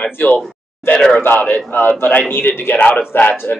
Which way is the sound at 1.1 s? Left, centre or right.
Left.